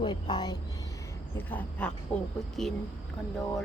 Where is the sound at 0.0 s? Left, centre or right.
Centre.